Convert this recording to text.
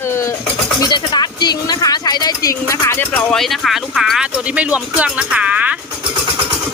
มีไดสตาร์ทจริงนะคะ ใช้ได้จริงนะคะ เรียบร้อยนะคะ ลูกค้าตัวนี้ไม่รวมเครื่องนะคะ